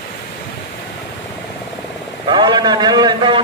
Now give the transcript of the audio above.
కావాలంటే నీళ్ళలో ఇంకా.